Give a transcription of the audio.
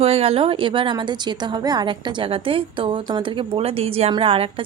হয়ে গেল, এবার আমাদের যেতে হবে আর একটা জায়গাতে। তো তোমাদেরকে বলে দিই যে আমরা আর একটা